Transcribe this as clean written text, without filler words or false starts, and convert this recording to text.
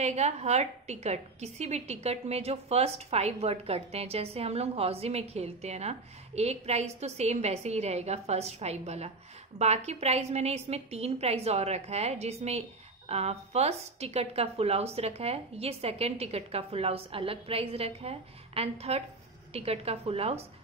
रहेगा हर टिकट, किसी भी टिकट में जो फर्स्ट 5 वर्ड करते हैं, जैसे हम लोग हौजी में खेलते हैं ना, एक प्राइस तो सेम वैसे ही रहेगा फर्स्ट 5 वाला। बाकी प्राइस मैंने इसमें 3 प्राइस और रखा है, जिसमें फर्स्ट टिकट का फुल हाउस रखा है, ये सेकंड टिकट का फुल हाउस अलग प्राइस रखा है, and third ticket का फुल हाउस।